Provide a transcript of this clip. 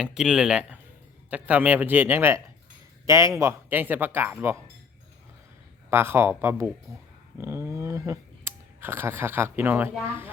กินเลยแหละ จักเฒ่าแม่เพิ่นสิเฮ็ดหยังแหละ แกงบ่ แกงใส่ผักกาดบ่ ปลาข่อปลาบู่ คักๆๆๆ พี่น้องเอ้ย